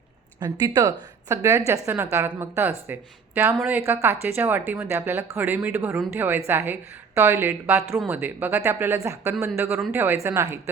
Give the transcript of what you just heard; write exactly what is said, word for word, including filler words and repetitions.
आणि तिथं सगळ्यात जास्त नकारात्मकता असते. त्यामुळे एका काचेच्या वाटीमध्ये आपल्याला खडे मीठ भरून ठेवायचं आहे टॉयलेट बाथरूममध्ये. बघा, ते आपल्याला झाकण बंद करून ठेवायचं नाही. तर.